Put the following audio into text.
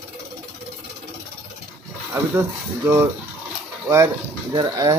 अभी तो जो वायर इधर आया।